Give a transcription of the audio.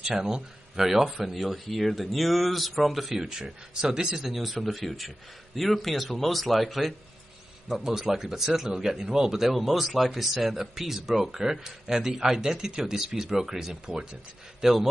Channel, very often you'll hear the news from the future. So this is the news from the future. The Europeans will most likely, not most likely, but certainly will get involved, but they will most likely send a peace broker, and the identity of this peace broker is important. They will